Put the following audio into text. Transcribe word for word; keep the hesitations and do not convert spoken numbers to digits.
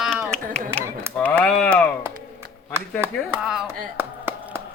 Wow. அனிதாக்கு.